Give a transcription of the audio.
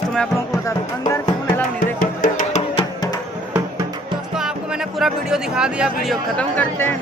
तो मैं आप लोगों को बता दूं अंदर फोन अलाउ नहीं। देखो दोस्तों आपको मैंने पूरा वीडियो दिखा दिया, वीडियो ख़त्म करते हैं।